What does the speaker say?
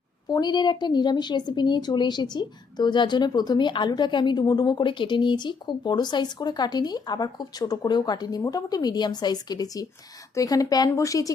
পনিরের একটা নিরামিষ রেসিপি নিয়ে চলে এসেছি। তো যার জন্য প্রথমে আলুটাকে আমি ডুমো ডুমো করে কেটে নিয়েছি। খুব বড় সাইজ করে কাটিনি, আবার খুব ছোট করেও কাটিনি, মোটামুটি মিডিয়াম সাইজ কেটেছি। তো এখানে প্যান বসিয়েছি।